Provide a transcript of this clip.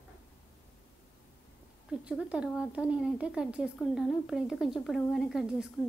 కుచ్చుకు తర్వాత నేనైతే కట్ చేసుకుంటాను. ఇప్పుడైతే కొంచెం పొడవుగానే కట్ చేసుకుంటాను.